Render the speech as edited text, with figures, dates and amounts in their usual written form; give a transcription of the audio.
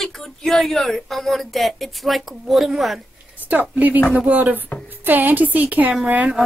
Good yo-yo. I wanted that. It's like a wooden one. Stop living in the world of fantasy, Cameron.